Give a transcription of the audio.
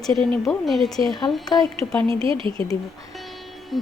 চেড়ে নিব, নেড়ে চেড়ে হালকা একটু পানি দিয়ে ঢেকে দিব।